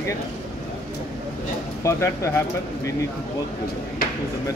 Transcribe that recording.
For that to happen, we need to work together. So the